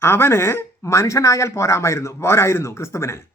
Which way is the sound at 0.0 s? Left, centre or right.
Left.